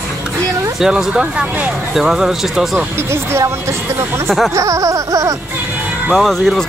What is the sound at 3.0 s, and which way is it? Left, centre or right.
Speech, right.